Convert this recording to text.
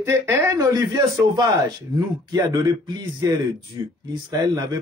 Était un olivier sauvage, nous qui adoré plusieurs dieux. L'Israël n'avait